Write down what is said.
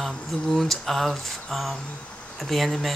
The wound of abandonment.